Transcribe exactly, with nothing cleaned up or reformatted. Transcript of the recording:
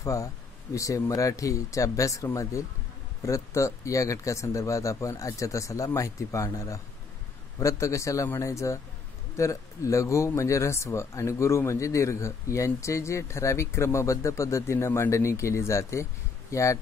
आठवा विषय मराठीच्या अभ्यासक्रमातील वृत्त या घटकासंदर्भात आपण आजच्या तासाला माहिती पाहणार आहोत. वृत्त कशाला म्हणायचं तर लघु म्हणजे ऱ्हस्व आणि गुरु म्हणजे दीर्घ यांचे जे ठराविक क्रमबद्ध पद्धतीनं मांडणी केली जाते या.